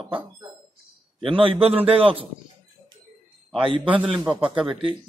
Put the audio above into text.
తప్ప ఎన్నో ఇబ్బందులు ఉంటే కావచ్చు. ఆ ఇబ్బందుల్ని పక్క పెట్టి.